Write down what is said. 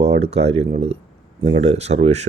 ഒരുപാട് കാര്യങ്ങൾ നിങ്ങളുടെ സർവേശ്വരൻ.